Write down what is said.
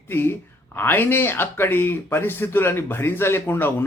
ఆయనే అక్కడి పరిస్థితులని భరించలేకుండా.